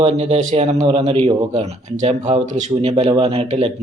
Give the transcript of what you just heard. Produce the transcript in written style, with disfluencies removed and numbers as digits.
അന്യദേശയാനം എന്ന് പറയുന്നൊരു യോഗമാണ്. അഞ്ചാം ഭാവത്തിൽ ശൂന്യബലവാനായിട്ട് ലഗ്ന.